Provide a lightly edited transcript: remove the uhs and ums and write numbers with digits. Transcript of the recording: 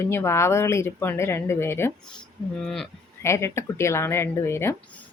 കുഞ്ഞു വാവകൾ ഇരിപ്പുണ്ട് രണ്ടുപേരും. ഇരട്ട കുട്ടികളാണ് രണ്ടുപേരും.